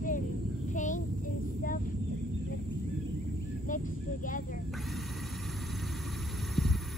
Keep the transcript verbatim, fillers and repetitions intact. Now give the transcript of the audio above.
And paint and stuff mixed, mixed together.